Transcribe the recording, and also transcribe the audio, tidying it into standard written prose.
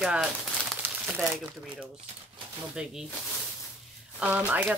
Got a bag of Doritos, no biggie. I got